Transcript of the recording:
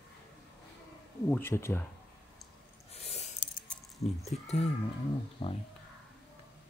Ui trời trời. Nhìn thích thế mẹ. Đấy.